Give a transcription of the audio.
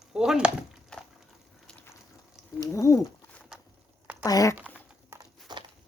คน โอ้โห แตก